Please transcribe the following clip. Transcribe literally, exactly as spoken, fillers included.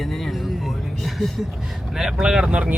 ഇന്നലെ എപ്പോഴാ കിടന്നുറങ്ങി?